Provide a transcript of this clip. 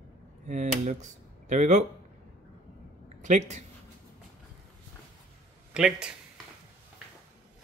And it looks, there we go. Clicked. Clicked.